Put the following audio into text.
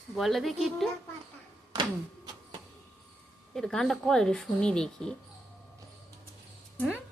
বলো দেখি একটু। এর গানটা কর, একটু শুনি দেখি। হুম।